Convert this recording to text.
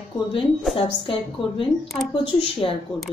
করবেন, সাবস্ক্রাইব করবেন আর প্রচুর শেয়ার করবেন।